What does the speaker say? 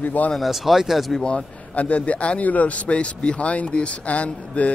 B1 and as height as we want, and then the annular space behind this and the